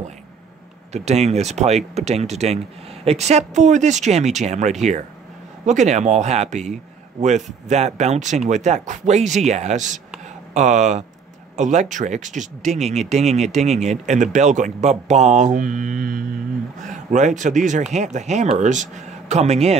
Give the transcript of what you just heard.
The ding is pike, ba-ding to ding. Except for this jammy jam right here. Look at him all happy with that bouncing with that crazy ass electrics just dinging it, dinging it, dinging it, and the bell going ba-bong, right? So these are the hammers coming in.